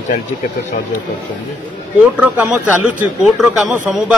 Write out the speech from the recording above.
ଚାଲିଛି, କେତେ ସହଯୋଗ କରୁଛନ୍ତି? କୋର୍ଟର କାମ ଚାଲୁଛି, କୋର୍ଟର କାମ ସମବାୟ।